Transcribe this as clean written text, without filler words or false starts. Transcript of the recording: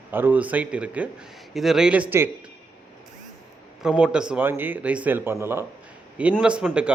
60 side இருக்குது. இது real estate promoters வாங்கி ரீசேல் பண்ணலாம். இன்வெஸ்ட்மெண்ட்டுக்காக.